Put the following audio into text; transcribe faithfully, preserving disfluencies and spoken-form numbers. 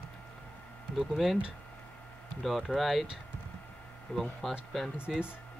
Document dot right এবং first parenthesis.